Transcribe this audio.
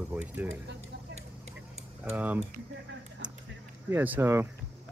Boys do. Yeah, so.